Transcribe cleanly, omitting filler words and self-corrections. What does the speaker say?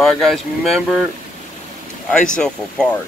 Alright guys, remember, I sell for parts.